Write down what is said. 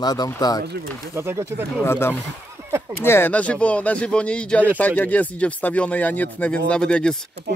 Adam tak. Na żywo idzie. Dlatego cię tak lubię. Adam. Nie, na żywo nie idzie, ale tak jak jest, idzie wstawione, ja nie tnę, więc nawet jak jest.